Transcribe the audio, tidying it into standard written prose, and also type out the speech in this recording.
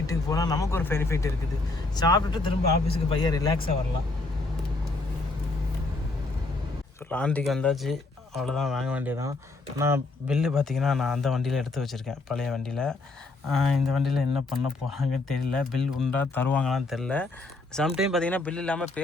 வீட்டுக்கு போனால் நமக்கு ஒரு பெனிஃபிட் இருக்குது. சாப்பிட்டுட்டு திரும்ப ஆஃபீஸுக்கு பையன் ரிலாக்ஸாக வரலாம். ஸோ லாண்ட்ரிக்கு வந்தாச்சு, அவ்வளோதான், வாங்க வேண்டியதான். ஆனால் பில்லு பார்த்தீங்கன்னா நான் அந்த வண்டியில் எடுத்து வச்சுருக்கேன், பழைய வண்டியில். இந்த வண்டியில் என்ன பண்ண போகிறாங்கன்னு தெரியல. பில் உண்டா தருவாங்களான்னு தெரில. சம்டைம் பார்த்தீங்கன்னா பில் இல்லாமல்.